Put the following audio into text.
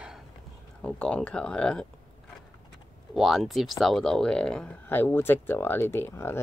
好講求係啦，還接受到嘅，係污漬就話呢啲。